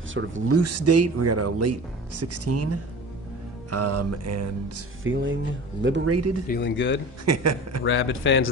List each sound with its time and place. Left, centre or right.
0.1 s speech: right
0.6 s speech: right
5.0 s speech: right
6.0 s speech: right
6.4 s speech: left
7.2 s a man's voice: right
7.8 s speech: left